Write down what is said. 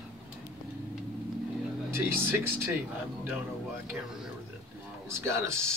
T16. I don't know why I can't remember that. It's got a